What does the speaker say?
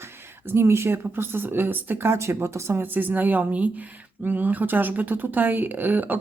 Z nimi się po prostu stykacie, bo to są jacyś znajomi, chociażby, to tutaj.